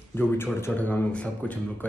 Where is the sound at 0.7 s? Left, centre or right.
Left.